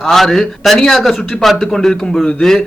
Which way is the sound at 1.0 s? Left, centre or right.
Centre.